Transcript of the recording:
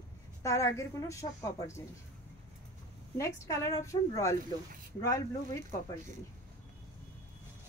তার আগেরগুলো সব copper zari. Next colour option royal blue, royal blue with copper zari.